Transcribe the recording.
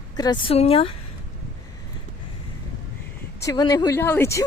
Красуня. Чи вони гуляли, чи